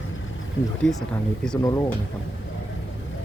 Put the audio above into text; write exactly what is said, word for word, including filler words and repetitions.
อยู่ที่สถานีพิษณุโลกนะครับ